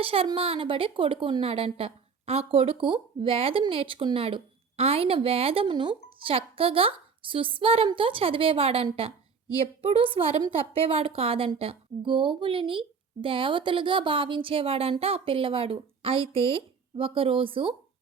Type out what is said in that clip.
శర్మ అనబడే కొడుకు ఉన్నాడంట. ఆ కొడుకు వేదం నేర్చుకున్నాడు. ఆయన వేదమును చక్కగా సుస్వరంతో చదివేవాడంట. ఎప్పుడూ స్వరం తప్పేవాడు కాదంట. గోవులని దేవతలుగా భావించేవాడంట ఆ పిల్లవాడు. అయితే ఒకరోజు.